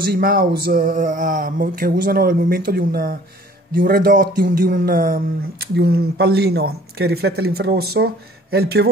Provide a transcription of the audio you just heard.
I mouse che usano il movimento di un red dot, di un pallino che riflette l'infrarosso, è il più.